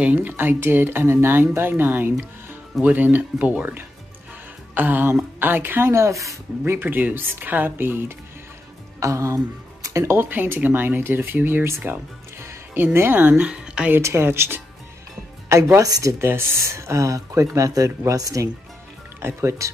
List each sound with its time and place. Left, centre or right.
0.0 s speech: centre; by 6.3 s right
6.6 s speech: right
9.0 s speech: right
10.3 s speech: right
13.9 s speech: right
16.3 s speech: right
19.2 s speech: right